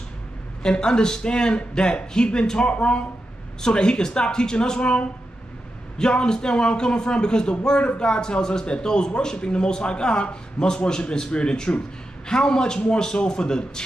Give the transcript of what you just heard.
and understand that he's been taught wrong so that he can stop teaching us wrong? Y'all understand where I'm coming from? Because the word of God tells us that those worshiping the Most High God must worship in spirit and truth. How much more so for the